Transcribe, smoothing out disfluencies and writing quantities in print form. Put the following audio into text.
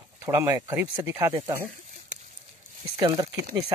थोड़ा मैं करीब से दिखा देता हूँ इसके अंदर कितनी।